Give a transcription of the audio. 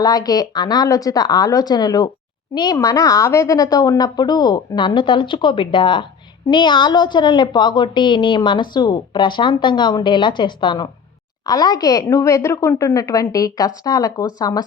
అలాగే అనాలోచిత ఆలోచనలు నీ మన ఆవేదనతో ఉన్నప్పుడు నన్ను తలుచుకో బిడ్డ. నీ ఆలోచనల్ని పోగొట్టి నీ మనసు ప్రశాంతంగా ఉండేలా చేస్తాను. అలాగే నువ్వు ఎదుర్కొంటున్నటువంటి కష్టాలకు, సమస్యలకు.